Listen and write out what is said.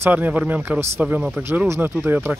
Sarnia warmianka rozstawiona, także różne tutaj atrakcje.